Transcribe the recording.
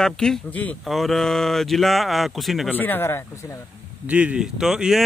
आपकी जी, और जिला कुशीनगर। कुशीनगर है, कुशीनगर। जी जी। तो ये